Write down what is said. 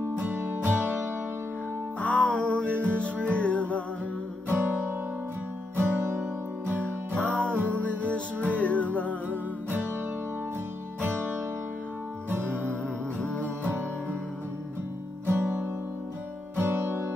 On in this river, on in this river.